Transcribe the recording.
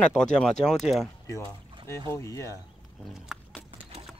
那大只嘛，真好食。对啊，那好鱼啊。嗯。